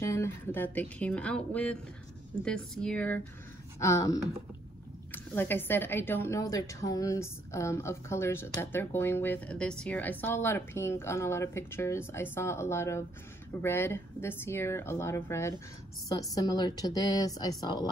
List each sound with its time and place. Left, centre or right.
0.0 s a woman's voice: centre